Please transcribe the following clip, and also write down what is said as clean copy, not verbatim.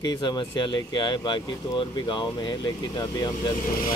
की समस्या लेके आए, बाकी तो और भी गांव में है, लेकिन अभी हम जन सुनवाई।